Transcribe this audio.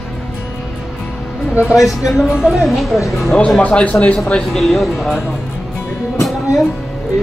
Ano, tricycle naman pala yun, no? Tricycle. Oo, sumasakay sanay sa tricycle yun. Saka ano. Pwede na pala ngayon.